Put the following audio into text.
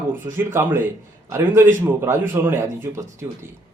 सुशील कांबळे, अरविंद देशमुख, राजू सोनवणे आदींची उपस्थिती होती.